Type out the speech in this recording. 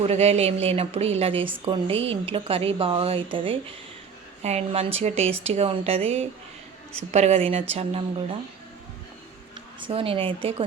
కూరగాయలు ఏం లేనప్పుడు ఇలా చేసుకోండి, ఇంట్లో కర్రీ బాగా అవుతుంది అండ్ మంచిగా టేస్టీగా ఉంటుంది, సూపర్గా తినొచ్చు అన్నం కూడా. సో నేనైతే.